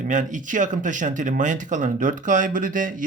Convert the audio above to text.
Yani 2 akım taşıyan telin manyetik alanı 4K bölü D.